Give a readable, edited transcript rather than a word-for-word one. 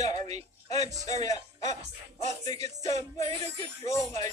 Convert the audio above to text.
Sorry. I'm sorry. I'll think of some way to control my.